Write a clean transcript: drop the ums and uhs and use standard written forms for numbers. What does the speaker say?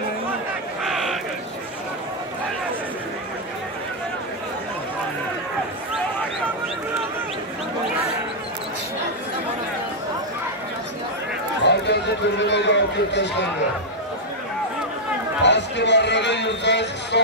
Markaziy tribunga olib kelib tashlandi. Pastki marraga yursangiz.